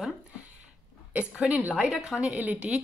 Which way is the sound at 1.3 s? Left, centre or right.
Right.